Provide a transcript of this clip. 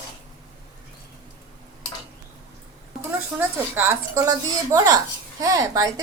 কখনো শুনেছো কাঁচকলা দিয়ে বড়া? হ্যাঁ, বাড়িতে।